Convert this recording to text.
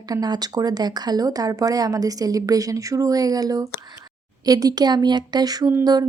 একটা নাচ করে দেখালো, তারপরে আমাদের সেলিব্রেশন শুরু হয়ে গেল। এদিকে আমি একটা সুন্দর।